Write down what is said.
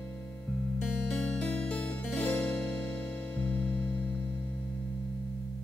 (no speech)